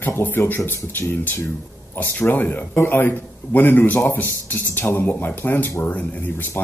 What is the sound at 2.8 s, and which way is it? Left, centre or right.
Speech, left.